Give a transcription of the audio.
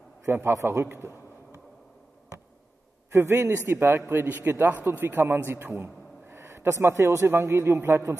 Für ein paar Verrückte. Für wen ist die Bergpredigt gedacht und wie kann man sie tun? Das Matthäusevangelium bleibt uns